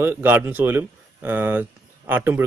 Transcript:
Garden സോയിലും ആട്ടും.